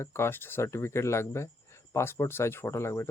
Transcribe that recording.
Caste certificate লাগবে, passport size photo লাগবে।